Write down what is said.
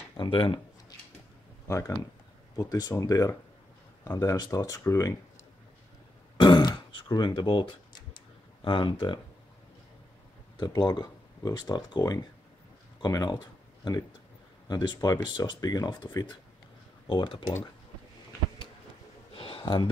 And then I can put this on there and then start screwing the bolt, and the plug will start coming out, and this pipe is just big enough to fit over the plug. And